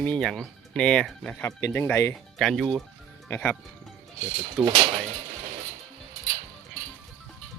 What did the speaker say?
มีหยังแน่นะครับ เป็นจังใดการอยู่นะครับ เปิดประตูเข้าไป